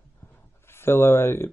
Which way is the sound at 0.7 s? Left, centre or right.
Left.